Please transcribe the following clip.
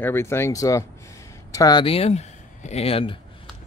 Everything's tied in, and